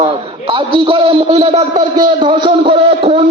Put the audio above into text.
আরজি করে মহিলা ডাক্তারকে ধর্ষণ করে খুন।